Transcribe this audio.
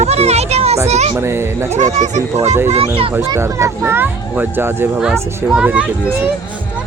একটু মানে ন্যাচারাল একটা ফিল পাওয়া যায়। এই জন্য আমি ভয়েসটা আর কাটি নাই, ভয়েস যা যেভাবে আছে সেভাবে রেখে দিয়েছি।